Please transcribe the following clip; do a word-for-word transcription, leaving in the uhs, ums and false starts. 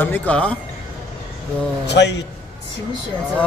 합니까? 어, 차이.